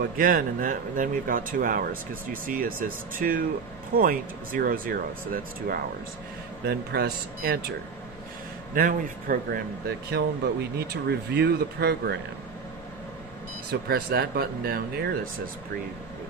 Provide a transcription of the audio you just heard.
Again, and then we've got 2 hours, because you see it says 2.00, so that's 2 hours. Then press enter. Now we've programmed the kiln, but we need to review the program. So press that button down there that says